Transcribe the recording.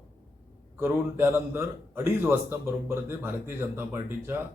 करून त्यानंतर 2:30 वाजता बरोबर ते भारतीय जनता पार्टीच्या.